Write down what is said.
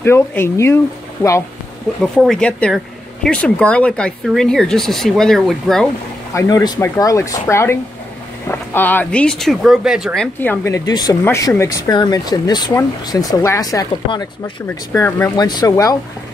Built a new, well, before we get there, here's some garlic I threw in here just to see whether it would grow. I noticed my garlic sprouting. These two grow beds are empty. I'm going to do some mushroom experiments in this one since the last aquaponics mushroom experiment went so well.